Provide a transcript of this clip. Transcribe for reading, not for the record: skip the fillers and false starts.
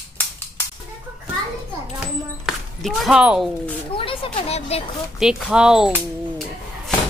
देखो खाली कर रहा हूँ मैं। दिखाओ। थोड़े से पड़े, अब देखो। दिखाओ।